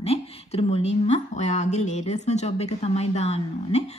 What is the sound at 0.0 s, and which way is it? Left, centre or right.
A woman's voice, left.